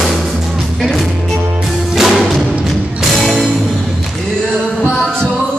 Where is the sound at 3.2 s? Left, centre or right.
Centre.